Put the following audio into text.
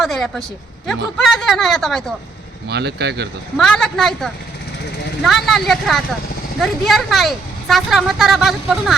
दिल्या पैसे, एक रुपया दिला नाही आता बाई तो. मालक काय करतात? मालक नाही तर लहान लहान लेकर राहतं घरी, देर नाही, सासरा म्हातारा बाजूत पडून.